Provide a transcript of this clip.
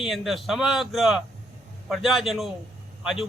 અંદર સમગ્ર પ્રજાજનો આજુ.